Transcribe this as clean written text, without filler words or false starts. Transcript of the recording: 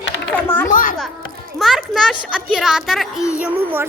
Це Марк. Марк наш оператор, і йому можна.